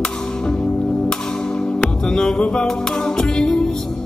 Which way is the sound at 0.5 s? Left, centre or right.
Centre.